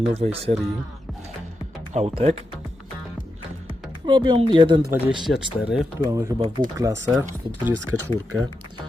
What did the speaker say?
Nowej serii autek. Robią 1.24. Tu mamy chyba W klasę, 124.